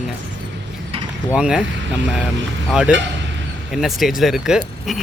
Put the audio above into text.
வாங்க, நம்ம ஆடு என்ன ஸ்டேஜில் இருக்குது.